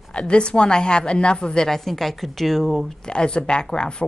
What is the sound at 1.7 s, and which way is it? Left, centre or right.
A woman's voice, centre.